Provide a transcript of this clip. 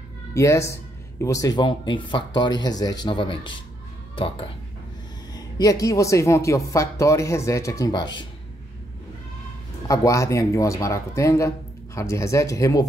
Yes, e vocês vão em Factory Reset novamente. Toca. E aqui vocês vão aqui, ó, Factory Reset aqui embaixo. Aguardem aqui umas maracutenga, Hard Reset, remover.